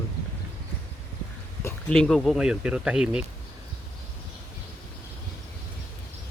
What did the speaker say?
Linggo po ngayon pero tahimik.